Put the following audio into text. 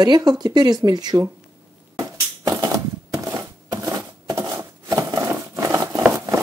Орехов теперь измельчу.